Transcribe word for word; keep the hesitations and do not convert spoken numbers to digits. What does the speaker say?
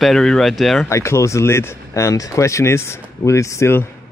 Battery right there. I close the lid and question is, will it still